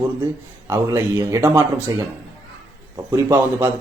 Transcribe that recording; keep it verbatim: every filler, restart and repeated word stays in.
கூர்ந்து அவர்களை இடமாற்றம் செய்யணும். இப்போ குறிப்பாக வந்து பார்த்து.